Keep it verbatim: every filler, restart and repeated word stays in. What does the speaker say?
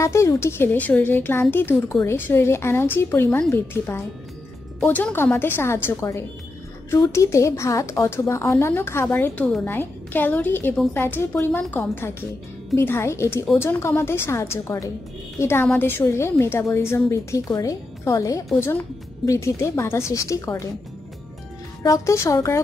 রাতে রুটি খেলে শরীরের ক্লান্তি দূর করে শরীরে এনার্জির পরিমাণ বৃদ্ধি পায়, ওজন কমাতে সাহায্য করে। রুটিতে ভাত অথবা অন্যান্য খাবারের তুলনায় ক্যালোরি এবং ফ্যাটের পরিমাণ কম থাকে বিধায় এটি ওজন কমাতে সাহায্য করে। এটা আমাদের শরীরে মেটাবলিজম বৃদ্ধি করে, ফলে ওজন বৃদ্ধিতে বাধা সৃষ্টি করে। রক্তের শর্করা।